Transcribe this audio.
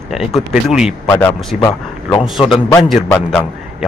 yang ikut peduli pada musibah longsor dan banjir bandang yang